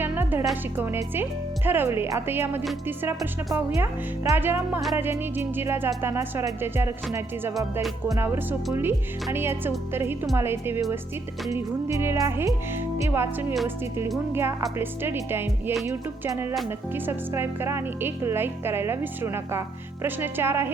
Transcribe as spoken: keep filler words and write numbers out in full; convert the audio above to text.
यांना धडा शिकवण्याचे ठरवले. आता यामधील तिसरा प्रश्न पाहूया. राजाराम महाराजांनी जिंजीला जाताना स्वराज्याच्या रक्षणाची जबाबदारी कोणावर सोपवली? आणि याचं उत्तरही तुम्हाला इथे व्यवस्थित लिहून दिलेलं आहे, ते वाचून व्यवस्थित लिहून घ्या. आपले स्टडी टाईम या यूट्यूब चॅनलला नक्की सबस्क्राईब करा आणि एक लाईक करायला विसरू नका. प्रश्न चार आहे.